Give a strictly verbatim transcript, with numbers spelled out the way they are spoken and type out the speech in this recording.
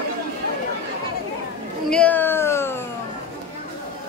Yo.